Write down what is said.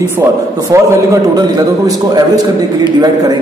4। तो 4 वैल्यू का टोटल निकला, तो इसको एवरेज करने के लिए डिवाइड करेंगे।